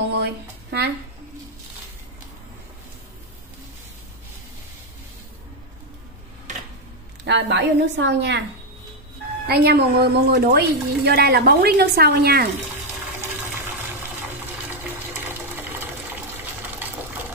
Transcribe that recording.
Mọi người ha. Rồi bỏ vô nước sôi nha. Đây nha mọi người đổ vô đây là 4 lít nước sôi nha.